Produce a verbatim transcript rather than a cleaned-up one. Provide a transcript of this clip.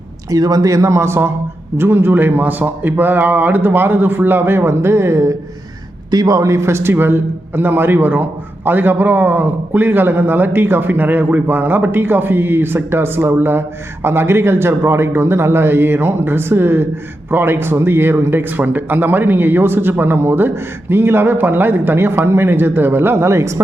இது வந்து எந்த மாதம்? ஜூன் ஜூலை மாதம். இப்போ அடுத்து வாரது ஃபுல்லாகவே வந்து தீபாவளி ஃபெஸ்டிவல் அந்த மாதிரி வரும். அதுக்கப்புறம் குளிர்காலங்கிறதுனால டீ காஃபி நிறையா குடிப்பாங்கன்னா, அப்போ டீ காஃபி செக்டார்ஸில் உள்ள அந்த அக்ரிகல்ச்சர் ப்ராடக்ட் வந்து நல்லா ஏறும். ட்ரெஸ்ஸு ப்ராடக்ட்ஸ் வந்து ஏறும், இண்டெக்ஸ் ஃபண்டு. அந்த மாதிரி நீங்கள் யோசித்து பண்ணும்போது நீங்களாவே பண்ணலாம். இதுக்கு தனியாக ஃபண்ட் மேனேஜர் தேவையில்லை. அதனால் எக்ஸ்பென்ஸ்.